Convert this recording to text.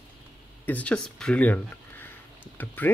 It's just brilliant. The print.